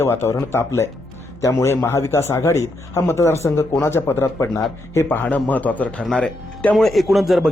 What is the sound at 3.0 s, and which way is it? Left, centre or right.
Speech, left.